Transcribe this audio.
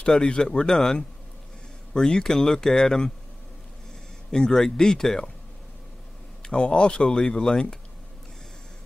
Studies that were done where you can look at them in great detail. I will also leave a link.